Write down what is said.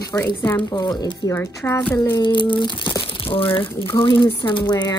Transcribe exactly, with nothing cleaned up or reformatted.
For example, if you are traveling or going somewhere.